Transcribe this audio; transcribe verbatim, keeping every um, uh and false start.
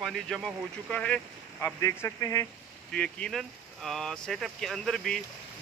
पानी जमा हो चुका है, आप देख सकते हैं। तो यकीनन सेटअप के अंदर भी।